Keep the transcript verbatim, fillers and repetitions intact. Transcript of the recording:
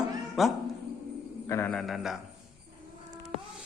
വാ. കണ്ട കണ്ട കണ്ട.